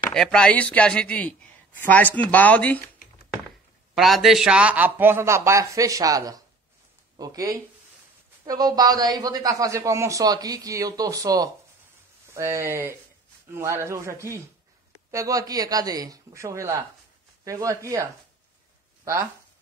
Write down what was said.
É para isso que a gente faz com balde, para deixar a porta da baia fechada, ok? Pegou o balde aí, vou tentar fazer com a mão só aqui, que eu tô só no ar hoje aqui. Pegou aqui, cadê? Deixa eu ver lá. Pegou aqui, ó. Tá?